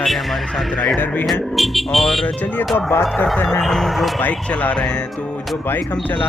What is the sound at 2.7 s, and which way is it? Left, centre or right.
Speech, left.